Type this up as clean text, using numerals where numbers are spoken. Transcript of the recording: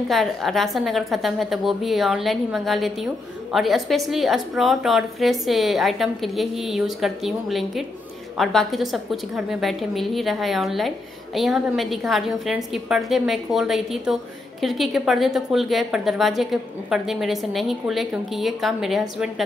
का राशन अगर ख़त्म है तो वो भी ऑनलाइन ही मंगा लेती हूँ। और स्पेशली स्प्रॉट और फ्रेश आइटम के लिए ही यूज़ करती हूँ ब्लिंकिट, और बाकी तो सब कुछ घर में बैठे मिल ही रहा है ऑनलाइन। यहाँ पे मैं दिखा रही हूँ फ्रेंड्स कि पर्दे मैं खोल रही थी तो खिड़की के पर्दे तो खुल गए पर दरवाजे के पर्दे मेरे से नहीं खुले, क्योंकि ये काम मेरे हस्बैंड का।